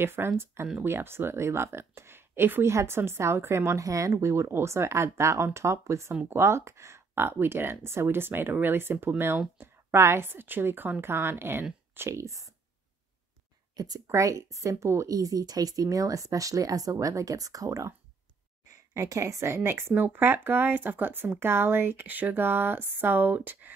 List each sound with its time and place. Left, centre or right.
0.0 s speech: right
13.7 s speech: right
14.0 s a woman's voice: right